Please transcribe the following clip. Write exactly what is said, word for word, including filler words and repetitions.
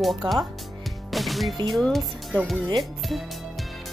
Walker. It reveals the words.